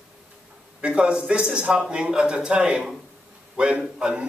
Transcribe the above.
Because this is happening at a time when a